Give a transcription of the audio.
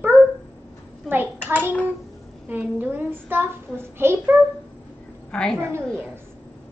Like cutting and doing stuff with paper. I know. For New Year's.